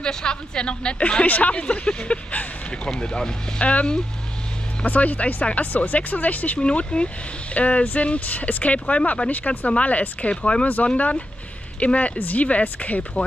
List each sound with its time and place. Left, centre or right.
0.0 s a woman's voice: centre